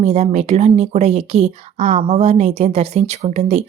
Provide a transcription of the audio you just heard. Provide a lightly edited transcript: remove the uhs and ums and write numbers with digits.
మీద మెట్లు అన్నీ కూడా ఎక్కి ఆ అమ్మవారిని అయితే దర్శించుకుంటుంది.